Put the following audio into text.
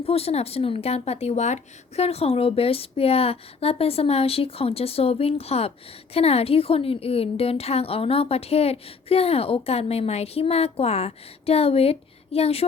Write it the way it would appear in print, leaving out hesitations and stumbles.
ผู้สนับสนุนการปฏิวัติ เพื่อนของโรเบสเปียร์ และเป็นสมาชิกของแจโคบินคลับ ขณะที่คนอื่น ๆ เดินทางออกนอกประเทศเพื่อหาโอกาสใหม่ ๆ ที่มากกว่า ดาวิดยังช่วย